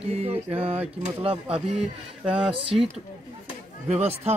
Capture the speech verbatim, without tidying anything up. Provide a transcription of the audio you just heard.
कि, कि मतलब अभी सीट व्यवस्था।